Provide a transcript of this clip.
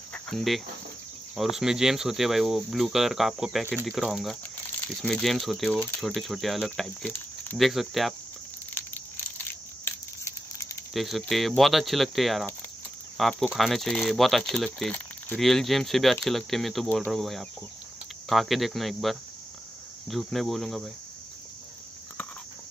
अंडे, और उसमें जेम्स होते हैं भाई। वो ब्लू कलर का आपको पैकेट दिख रहा होगा, इसमें जेम्स होते हैं वो छोटे छोटे अलग टाइप के, देख सकते हैं आप, देख सकते हैं। बहुत अच्छे लगते हैं यार, आपको खाना चाहिए, बहुत अच्छे लगते हैं, रियल जेम्स से भी अच्छे लगते हैं। मैं तो बोल रहा हूँ भाई, आपको खा के देखना एक बार, झूठ नहीं बोलूँगा भाई।